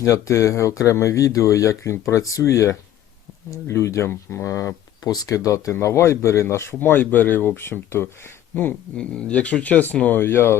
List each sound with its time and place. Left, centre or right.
0.0 s speech: left
9.0 s speech: centre; by 10.6 s left